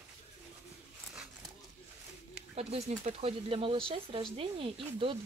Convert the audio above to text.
Подгузник подходит для малышей с рождения и до